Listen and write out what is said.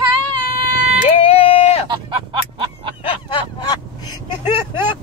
Yeah!